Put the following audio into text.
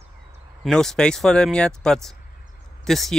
No space for them yet, but this year.